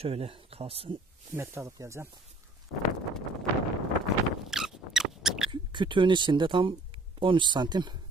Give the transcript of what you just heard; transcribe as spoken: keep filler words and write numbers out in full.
Şöyle kalsın. Metre alıp geleceğim. Kütüğün içinde tam on üç santim.